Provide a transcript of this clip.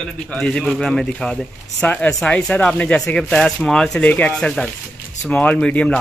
जी जी बिल्कुल, हमें दिखा दें। साइज सर आपने जैसे कि बताया स्मॉल से लेके एक्सेल तक, स्मॉल, मीडियम।